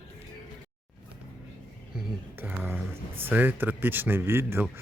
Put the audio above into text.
Та, цей тропічний відділ.